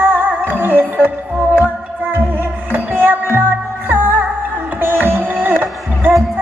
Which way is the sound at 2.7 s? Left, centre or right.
Right.